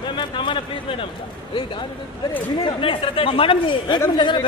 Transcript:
Ma'am थांबा ना please madam. Madam ji, एक मिनट।